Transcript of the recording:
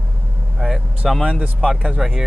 All right, so I'm gonna end this podcast right here.